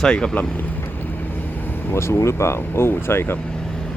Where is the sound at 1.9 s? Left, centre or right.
Left.